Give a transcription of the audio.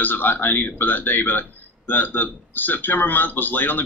I need it for that day. But the September month was laid on the